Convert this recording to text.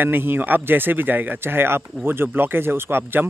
नहीं हो, आप जैसे भी जाएगा, चाहे आप वो जो ब्लॉकेज है उसको आप जंप।